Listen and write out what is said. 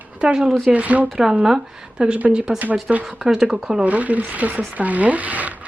Ta żaluzja jest neutralna, także będzie pasować do każdego koloru, więc to zostanie.